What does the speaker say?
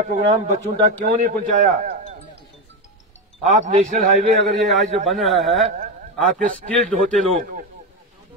Programme बच्चों तक क्यों नहीं पहुंचाया? आप नेशनल हाईवे अगर ये आज जो बन रहा है, आपके स्किल्ड होते लोग।